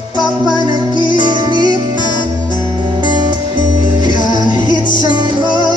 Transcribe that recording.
Papanaginip ka kahit saan.